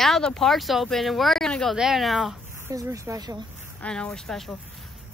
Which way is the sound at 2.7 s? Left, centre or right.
Centre.